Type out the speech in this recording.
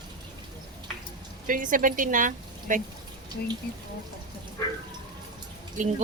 2017 na. 24. Linggo.